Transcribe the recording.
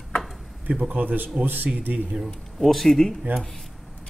People call this OCD, Hero. OCD? Yeah.